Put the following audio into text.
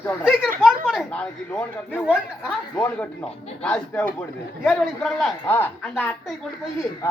சீக்கிரம் போன் போடு. நாளைக்கு லோன் கட்டணும். நீ ஒன் லோன் கட்டணும், காசு தேவைப்படுது. ஏறு வழிக்கு போறாங்கல்ல, அந்த அட்டை கொண்டு போய்.